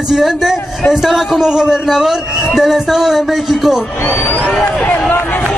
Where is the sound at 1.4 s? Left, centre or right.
Centre.